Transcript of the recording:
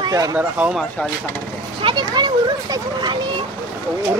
अंदर हाव मा शादी सामान. शादी खाने उरुस.